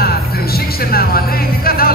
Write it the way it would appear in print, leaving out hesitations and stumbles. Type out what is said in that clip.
Three 6 and now, 180 kada.